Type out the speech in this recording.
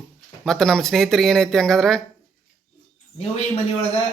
ಮತ್ತು ನಮ್ಮ ಸ್ನೇಹಿತರಿಗೆ ಏನೈತಿ ಹಂಗಾದ್ರೆ? ನೀವು ಈ ಮನೆಯೊಳಗೆ.